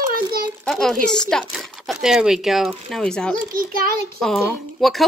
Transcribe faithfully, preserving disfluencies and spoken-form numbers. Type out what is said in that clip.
Uh-oh, he's stuck. Oh, there we go. Now he's out. Look, he got a keychain. Oh, what color?